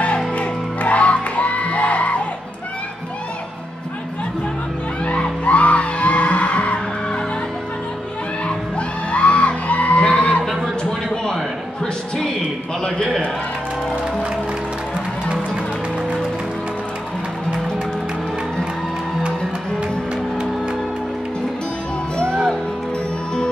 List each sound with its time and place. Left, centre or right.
0.3 s music: left
5.0 s music: left
8.5 s music: left
10.8 s a sound: left
22.3 s music: centre